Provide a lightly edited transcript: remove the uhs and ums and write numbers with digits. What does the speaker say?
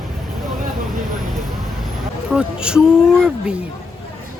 প্রচুর ভিড়।